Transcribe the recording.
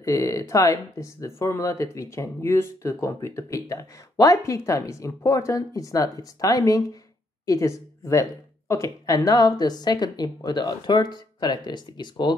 time. This is the formula that we can use to compute the peak time. Why peak time is important? It's not its timing, it is value. Okay, and now the second or the third characteristic is called